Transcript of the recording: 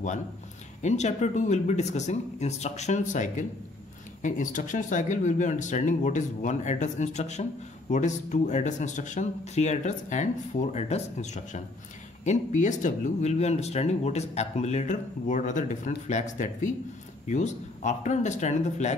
1. In chapter 2, we'll be discussing instruction cycle. In instruction cycle, we'll be understanding what is one address instruction, what is two address instruction, three address and four address instruction. In PSW, we'll be understanding what is accumulator, what are the different flags that we use. After understanding the flag,